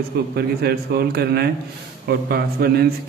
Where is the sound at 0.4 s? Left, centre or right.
Right.